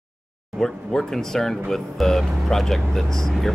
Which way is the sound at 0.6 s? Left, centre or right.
Centre.